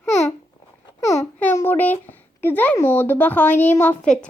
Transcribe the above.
Hı. Hı. Hem burayı güzel mi oldu? Bak aynayı mahvetmiş.